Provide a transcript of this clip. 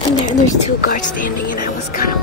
And there's two guards standing, and I was kind of